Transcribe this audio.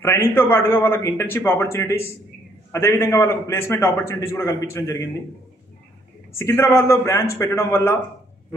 ట్రైనింగ్తో పాటుగా వాళ్ళకి internship opportunities, అదేవిధంగా వాళ్ళకు ప్లేస్మెంట్ ఆపర్చునిటీస్ కూడా కల్పించడం జరిగింది. సికింద్రాబాద్లో బ్రాంచ్ పెట్టడం వల్ల.